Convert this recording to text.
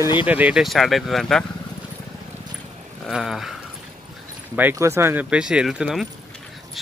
లేటే start అవుతుందంట. Bike కోసం అని చెప్పేసి వెళ్తున్నాం.